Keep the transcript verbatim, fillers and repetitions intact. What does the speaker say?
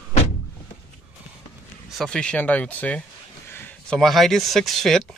Sufficient, I would say. So my height is six feet.